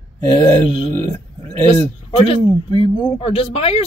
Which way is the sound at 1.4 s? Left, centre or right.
Centre.